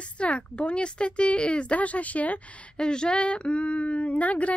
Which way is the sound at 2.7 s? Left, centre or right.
Centre.